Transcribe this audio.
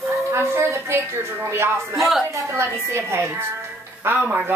I'm sure the pictures are going to be awesome. Look. Open it up and let me see a page. Oh my God.